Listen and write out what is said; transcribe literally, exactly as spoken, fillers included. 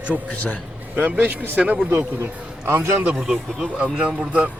Çok güzel. Ben beş bir sene burada okudum. Amcam da burada okudu. Amcam burada.